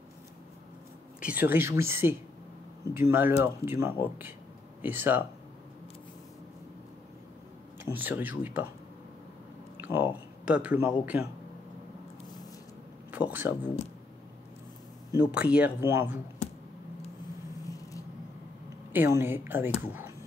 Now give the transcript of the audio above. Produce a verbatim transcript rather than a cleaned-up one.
Qui se réjouissaient du malheur du Maroc. Et ça, on ne se réjouit pas. Or, peuple marocain, force à vous. Nos prières vont à vous. Et on est avec vous.